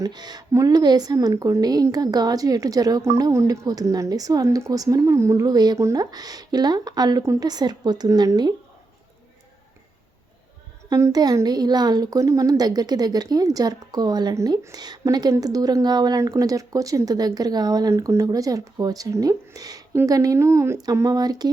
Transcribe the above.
ముళ్ళు వేసామనుకోండి ఇంకా గాజు ఎటు జరగకుండా ఉండిపోతుందండి. సో అందుకోసమని మనం ముళ్ళు వేయకుండా ఇలా అల్లుకుంటే సరిపోతుందండి. అంతే అండి. ఇలా అల్లుకొని మనం దగ్గరికి దగ్గరికి జరుపుకోవాలండి. మనకి ఎంత దూరం కావాలనుకున్నా జరుపుకోవచ్చు, ఎంత దగ్గర కావాలనుకున్నా కూడా జరుపుకోవచ్చు అండి. ఇంకా నేను అమ్మవారికి.